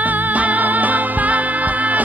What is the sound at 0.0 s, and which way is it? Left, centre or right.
Music, right.